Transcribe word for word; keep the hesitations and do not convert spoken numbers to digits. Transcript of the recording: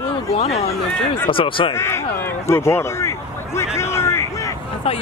Blue iguana on their jersey. That's what I was saying. Oh. Blue iguana. I thought you.